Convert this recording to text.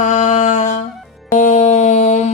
ॐ।